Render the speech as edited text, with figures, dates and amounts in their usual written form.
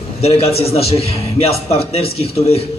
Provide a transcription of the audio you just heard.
Delegacje z naszych miast partnerskich, których